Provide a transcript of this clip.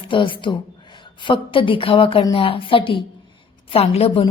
असतो, फक्त दिखावा करण्यासाठी चांगलं बनून.